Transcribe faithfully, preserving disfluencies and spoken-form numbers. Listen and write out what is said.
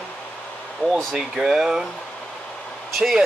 Aussie grown. Chia.